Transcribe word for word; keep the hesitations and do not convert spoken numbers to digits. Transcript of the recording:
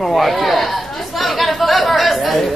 Watch it. Just vote. You gotta vote first.